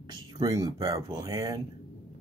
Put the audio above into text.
Extremely powerful hand.